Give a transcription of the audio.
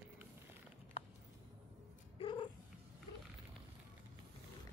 (no speech)